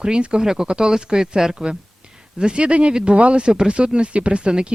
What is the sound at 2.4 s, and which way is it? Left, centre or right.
Speech, right.